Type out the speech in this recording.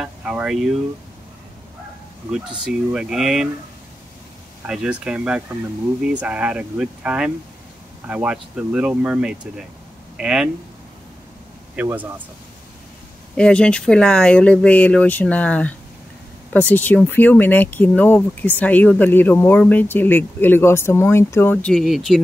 How are you? Good to see you again. I just came back from the movies. I had a good time. I watched The Little Mermaid today, and it was awesome. É, a gente foi lá, eu levei ele hoje para assistir um filme, né, que novo, que saiu da Little Mermaid. Ele gosta muito de ir.